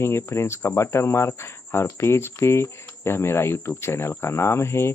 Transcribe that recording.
Friends का watermark हर page पे। यह मेरा यूट्यूब चैनल का नाम है।